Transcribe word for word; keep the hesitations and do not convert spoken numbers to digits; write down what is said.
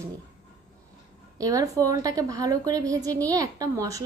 এবার ফোড়নটাকে ভালো করে ভেজে নিয়ে একটা মশলা।